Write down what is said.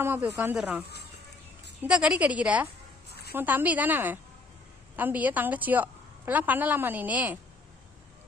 போய் உட்காந்துடுறான். இந்த கடி கடிக்கிற உன் தம்பி தானே அவன், தம்பியோ தங்கச்சியோ இப்பெல்லாம் பண்ணலாமா நீனே?